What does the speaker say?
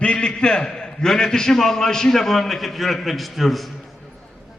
Birlikte yönetişim anlayışıyla bu memleketi yönetmek istiyoruz.